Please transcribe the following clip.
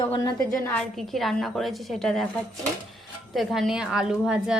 জগন্নাথের জন্য আর কি কি রান্না করেছি সেটা দেখাচ্ছি। তো এখানে আলু ভাজা।